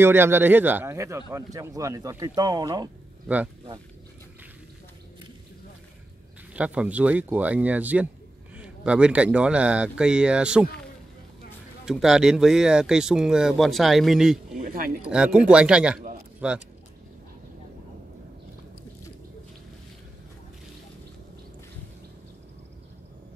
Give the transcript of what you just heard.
Nhiêu đem ra đây hết rồi à? Hết rồi, còn trong vườn thì toàn cây to nó. Vâng. Tác phẩm duối của anh Diên. Và bên cạnh đó là cây sung. Chúng ta đến với cây sung bonsai mini. Nguyễn Thành cũng của anh Thanh à? Vâng.